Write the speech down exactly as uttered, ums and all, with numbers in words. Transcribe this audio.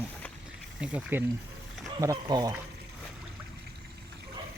นี่ก็เป็น มะละกอ